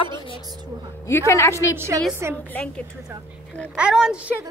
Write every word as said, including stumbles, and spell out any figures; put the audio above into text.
Next to her. You can actually please share the same blanket with her. I don't want to share the